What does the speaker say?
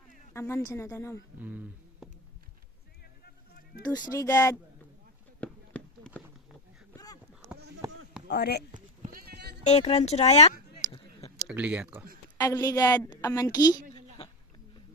अमन से ना दूसरी गेंद और एक रन चुराया। अगली गेंद को, अगली गेंद अमन की।